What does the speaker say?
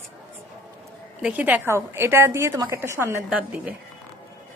দেখি দেখাও, এটা দিয়ে তোমাকে একটা স্বর্ণের দাঁত দিবে।